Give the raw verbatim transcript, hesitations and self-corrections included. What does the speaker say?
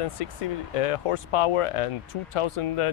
sixty uh, horsepower and two thousand.